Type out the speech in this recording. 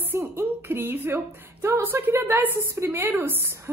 Assim, incrível. Então eu só queria dar esses primeiros